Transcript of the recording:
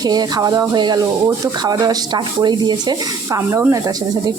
খাওয়া দাওয়া হয়ে গেল, ও তো খাওয়া দাওয়া স্টার্ট করেই দিয়েছে, তো আমরাও না তার সাথে সাথে।